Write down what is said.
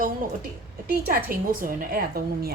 သုံးလို့အတိအကျချိန်ဖို့ဆိုရင်တော့အဲ့ဒါသုံးလို့မရ။